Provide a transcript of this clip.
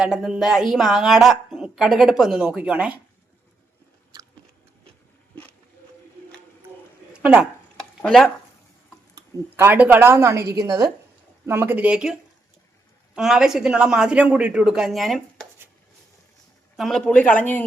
ഈ മാങ്ങാട കടുകടുപ്പൊന്ന് നോക്കിക്കോണേ. കണ്ടോ, നല്ല കടുകടാന്നാണ് ഇരിക്കുന്നത്. നമുക്കിതിലേക്ക് ആവശ്യത്തിനുള്ള മധുരം കൂടി ഇട്ട് കൊടുക്കാം. നമ്മൾ പുളി കളഞ്ഞ്.